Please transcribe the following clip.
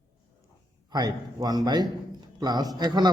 Five, one by plus এখন।